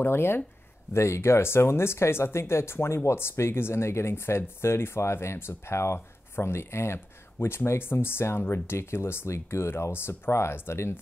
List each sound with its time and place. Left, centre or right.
0.0 s speech: left
0.9 s speech: left